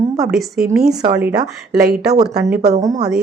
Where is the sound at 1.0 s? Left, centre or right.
Centre.